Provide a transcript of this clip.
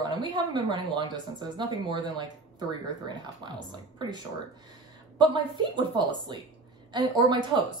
And we haven't been running long distances, nothing more than like 3 or 3.5 miles, like pretty short. But my feet would fall asleep, or my toes.